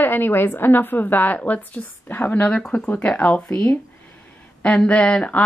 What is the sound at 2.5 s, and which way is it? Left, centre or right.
Speech, centre.